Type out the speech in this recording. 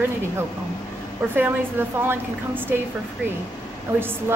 Trinity Hope Home, where families of the fallen can come stay for free. And we just love.